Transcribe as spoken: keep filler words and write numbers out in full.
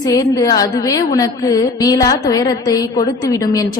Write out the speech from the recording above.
சேர்ந்து அதுவே உனக்கு மீளா துயரத்தை கொடுத்துவிடும் என்ற.